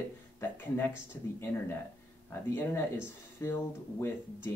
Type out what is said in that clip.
That connects to the internet. The internet is filled with data.